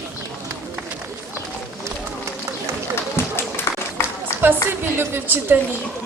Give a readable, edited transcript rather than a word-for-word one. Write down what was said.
Спасибі, любі вчителі.